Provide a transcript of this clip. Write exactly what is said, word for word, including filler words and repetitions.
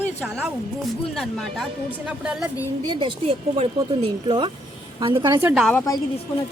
చాలా ఉగ్గు ఉగ్గు ఉందన్నమాట. తుడిచినప్పుడల్లా దీనిది డస్ట్ ఎక్కువ పడిపోతుంది ఇంట్లో. అందుకనేసి డాబా పైకి తీసుకుని.